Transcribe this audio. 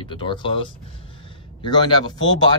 Keep the door closed. You're going to have a full body.